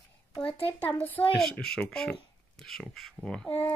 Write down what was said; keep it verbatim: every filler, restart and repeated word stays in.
Va taip tamsoj. Iš, iš aukščiau. Iš aukščiau. Va.